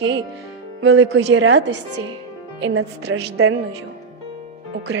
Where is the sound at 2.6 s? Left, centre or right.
Right.